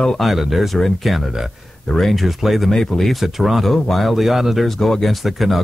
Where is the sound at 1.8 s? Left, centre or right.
Centre.